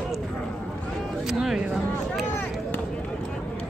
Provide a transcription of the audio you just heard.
Nu vidimo.